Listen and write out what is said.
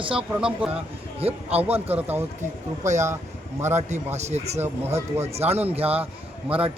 प्रणाम करून हे आव्हान करत आहोत की कृपया मराठी भाषेचं महत्त्व जाणून घ्या. मराठी.